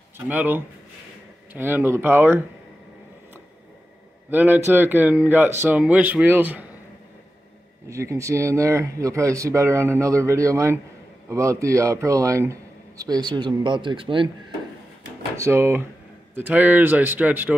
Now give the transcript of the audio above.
To metal to handle the power. Then I took and got some Wish wheels. As you can see in there, you'll probably see better on another video of mine about the Proline spacers I'm about to explain. So the tires I stretched